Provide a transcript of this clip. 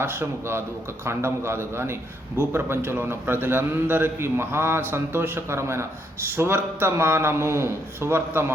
రాష్ట్రం కాదు, ఒక ఖండం కాదు, కానీ భూప్రపంచంలో ఉన్న ప్రజలందరికీ మహా సంతోషకరమైన సువర్తమానము.